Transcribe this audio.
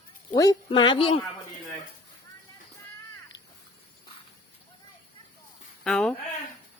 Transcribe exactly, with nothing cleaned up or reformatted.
อุ้ยหมาวิ่ง มาพอดีเลย เอา เอ๊ะ